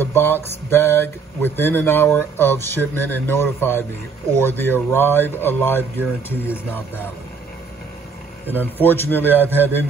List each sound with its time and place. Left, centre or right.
0.0 s speech: centre
8.5 s speech: centre